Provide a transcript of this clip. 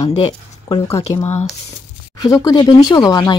んで、これをかけます。付属で紅生姜はない。